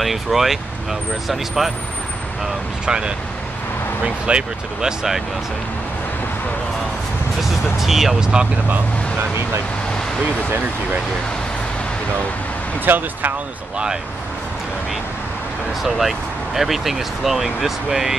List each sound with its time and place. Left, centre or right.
0.0 s speech: centre
2.8 s speech: centre
7.3 s speech: centre
12.8 s speech: right
15.8 s speech: centre